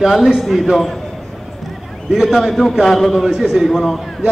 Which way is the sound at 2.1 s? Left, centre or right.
Centre.